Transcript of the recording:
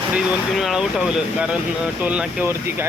तरी 2-3 वेळा उठवलं, कारण टोल नाक्यावरती काय.